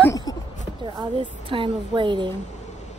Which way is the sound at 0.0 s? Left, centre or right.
Centre.